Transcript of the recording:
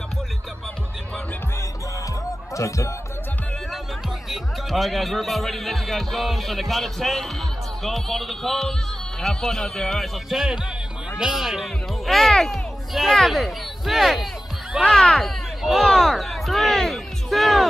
Check, check. All right, guys, we're about ready to let you guys go. So on the count of 10, go follow the cones and have fun out there. All right, so 10, 9, 8, 7, 6, 5, 4, 3, 2.